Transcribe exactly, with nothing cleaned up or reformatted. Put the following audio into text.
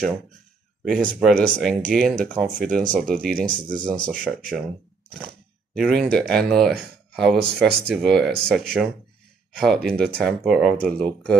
With his brothers and gained the confidence of the leading citizens of Shechem. During the annual harvest festival at Shechem, held in the temple of the local